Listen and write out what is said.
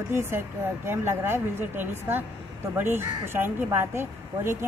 Camp लग रहा है व्हीलचेयर टेनिस का, तो बड़ी खुशाइन की बात है। और ये।